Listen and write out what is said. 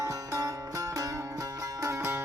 (no speech)